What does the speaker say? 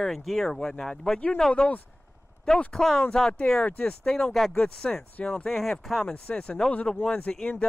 And gear and whatnot. But you know, those clowns out there, just, they don't got good sense. You know what I'm saying? They have common sense. And those are the ones that end